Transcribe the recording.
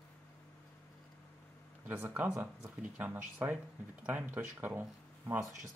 Для заказа заходите на наш сайт viptime.ru. Мы осуществляем.